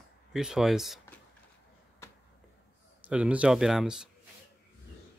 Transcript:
100%. O'zimiz javob beramiz.